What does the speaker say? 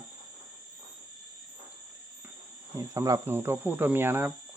นี่สำหรับหนูตัวผู้ตัวเมียนะครับ